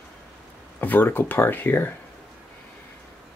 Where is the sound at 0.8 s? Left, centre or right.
Left.